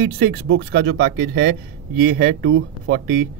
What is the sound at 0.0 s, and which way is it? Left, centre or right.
Speech, right.